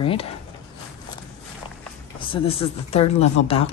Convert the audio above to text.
So this is the third level balcony.